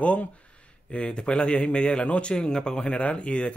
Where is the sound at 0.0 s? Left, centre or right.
Left.